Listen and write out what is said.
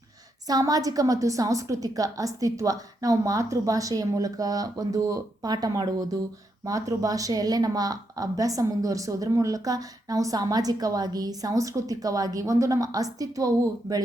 ಸಾಮಾಜಿಕ ಮತ್ತು ಸಾಂಸ್ಕೃತಿಕ ಅಸ್ತಿತ್ವ. ನಾವು ಮಾತೃಭಾಷೆಯ ಮೂಲಕ ಒಂದು ಪಾಠ ಮಾಡುವುದು, ಮಾತೃಭಾಷೆಯಲ್ಲೇ ನಮ್ಮ ಅಭ್ಯಾಸ ಮುಂದುವರಿಸೋದ್ರ ಮೂಲಕ ನಾವು ಸಾಮಾಜಿಕವಾಗಿ, ಸಾಂಸ್ಕೃತಿಕವಾಗಿ ಒಂದು ನಮ್ಮ ಅಸ್ತಿತ್ವವು.